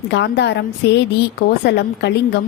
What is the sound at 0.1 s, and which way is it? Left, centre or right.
A woman's voice, left.